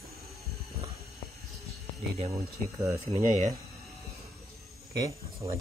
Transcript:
Jadi dia ngunci ke sininya ya. Oke, langsung aja.